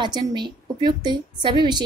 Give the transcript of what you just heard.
वाचन में उपयुक्त सभी विषय।